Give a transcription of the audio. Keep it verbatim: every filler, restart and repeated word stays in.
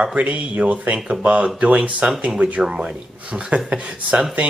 Property, you'll think about doing something with your money. Something.